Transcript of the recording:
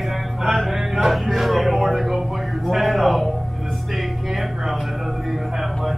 Not to be able to afford to go put your tent up in a state campground that doesn't even have